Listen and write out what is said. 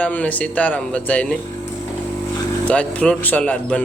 રામ ને સીતારામ બધાયને. તો આજ ફ્રૂટ સલાડ.